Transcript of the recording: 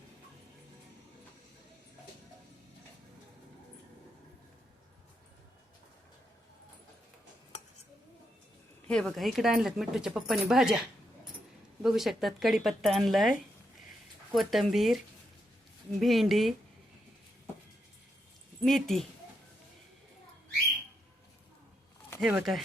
हे बघा, इकडे आणल्यात मिट्टूच्या पप्पांनी भाज्या. बघू शकतात, कढीपत्ता आणलाय, कोथिंबीर, भेंडी, मेथी. हे बघा.